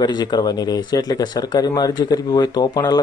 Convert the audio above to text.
અરજી કરવાની રહે છે. એટલે કે સરકારીમાં અરજી કરવી હોય તો પણ અલગ.